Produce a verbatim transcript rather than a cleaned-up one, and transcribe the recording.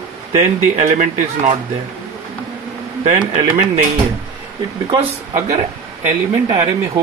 Then the element is not there, then element नहीं है, because अगर एलिमेंट एरे में हो।